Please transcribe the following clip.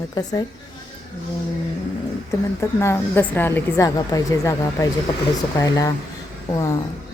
कसं आहे, ते म्हणतात ना, दसरा आलं की जागा पाहिजे, जागा पाहिजे कपडे सुकायला.